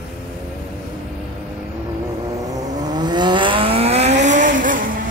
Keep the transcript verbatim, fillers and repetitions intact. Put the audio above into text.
(no speech)